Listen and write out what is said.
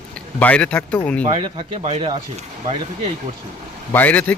বাইরে থাকতো উনি? বাইরে থাকে, বাইরে আছে, বাইরে থেকে এই করছে। বাইরে থেকে।